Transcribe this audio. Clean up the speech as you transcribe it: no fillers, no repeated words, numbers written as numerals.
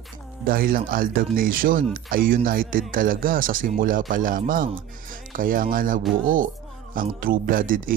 Dahil ang AlDub Nation ay united talaga sa simula pa lamang. Kaya nga nabuo ang True-Blooded.